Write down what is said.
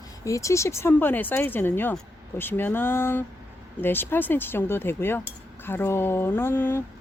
이 73번의 사이즈는요, 보시면은 네, 18cm 정도 되고요. 가로는